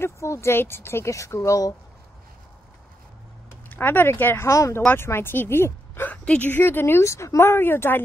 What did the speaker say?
Beautiful day to take a stroll. I better get home to watch my TV. Did you hear the news? Mario died.